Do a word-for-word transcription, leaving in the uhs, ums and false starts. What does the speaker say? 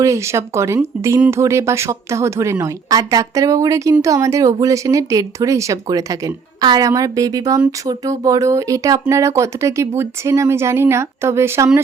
হিসাব করেন, দিন ধরে বা সপ্তাহ ধরে নয়। আর ডাক্তারবাবুরা কিন্তু আমাদের ওভুলেশনের ডেট ধরে হিসাব করে থাকেন। আর আমার বেবি বাম্প ছোট বড় এটা আপনারা কতটা কি বুঝছেন আমি জানি না, তবে সামনা।